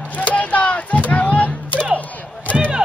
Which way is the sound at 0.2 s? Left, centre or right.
Left.